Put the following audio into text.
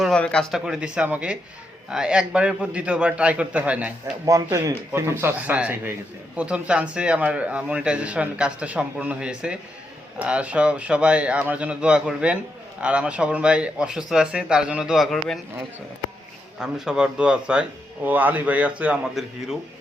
সুন্দরভাবে কাজটা করে দিচ্ছে আমাকে। একবারের পর দ্বিতীয়বার ট্রাই করতে হয় নাই। ওয়ান টাইম প্রথম চান্সেই হয়ে গেছে। প্রথম চান্সে আমার মনিটাইজেশন কাজটা সম্পূর্ণ হয়েছে। আর সবাই আমার জন্য দোয়া করবেন। আর আমার স্বপন ভাই অসুস্থ আছে, তার জন্য দোয়া করবেন। আচ্ছা, আমি সবার দোয়া চাই। ও আলী ভাই আছে আমাদের হিরো।